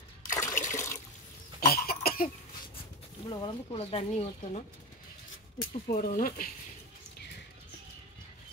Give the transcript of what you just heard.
இவ்வளோ குழம்புக்கு இவ்வளோ தண்ணி ஊற்றணும், உப்பு போடணும்.